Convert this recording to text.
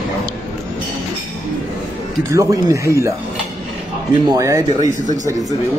Ke tlile go inhaler memoya ya di-race tse ke sa di tsebeng.